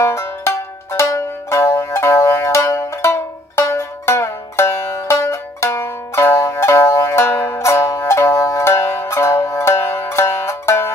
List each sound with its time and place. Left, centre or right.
0.0 s music: left